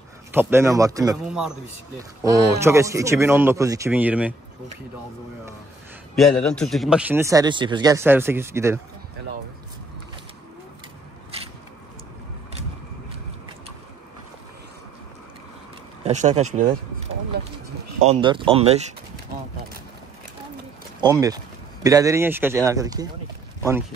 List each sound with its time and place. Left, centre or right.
0.3 s speech: centre
6.4 s speech: centre
11.3 s biting: centre
16.0 s speech: centre
18.0 s speech: centre
21.0 s speech: centre